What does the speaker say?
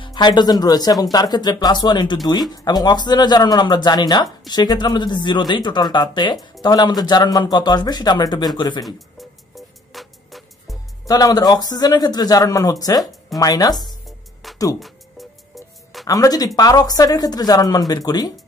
Hydrogen রয়েছে এবং তার ক্ষেত্রে +1 ইন্টু 2, এবং অক্সিজেনের জারণ মান আমরা জানি না, সেক্ষেত্রে আমরা যদি 0 দিই টোটালটাতে, তাহলে আমাদের জারণ মান কত আসবে সেটা আমরা একটু বের করে ফেলি। তাহলে আমাদের অক্সিজেনের ক্ষেত্রে জারণ মান হচ্ছে -2। আমরা যদি পার অক্সাইডের ক্ষেত্রে জারণ মান বের করি,